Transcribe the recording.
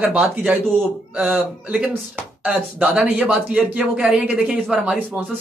अगर बात की जाए तो लेकिन दादा ने ये बात क्लियर की है, वो कह रहे हैं कि देखें इस बार हमारी स्पॉन्सर।